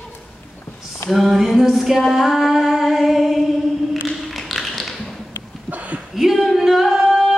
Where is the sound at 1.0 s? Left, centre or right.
Centre.